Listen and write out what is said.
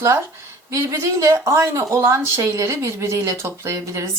Birbiriyle aynı olan şeyleri birbiriyle toplayabiliriz.